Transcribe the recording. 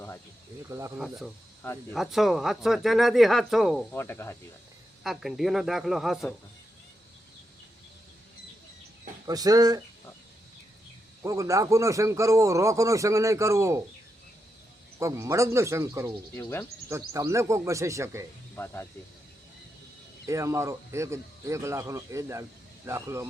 સાચી. 1 લાખનો. હાથસો. સાચી. હાથસો, હાથસો, ચનાદી હાથસો. 100% સાચી વાત. આ ઘંટીઓનો દાખલો હાસો. પછી કોઈક ડાકુનો સંગ કરવો, રોકનો સંગ નહીં કરવો, કોઈક મળદનો સંગ કરવો. એવું એમ? તો તમને કોઈક બસાઈ શકે. વાત સાચી. એ અમારો 1 લાખનો એ દાખલો.